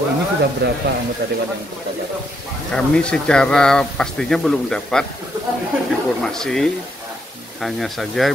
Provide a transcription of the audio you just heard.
Ini sudah berapa anggota dewan yang terpapar? Kami secara pastinya belum dapat informasi, hanya saja.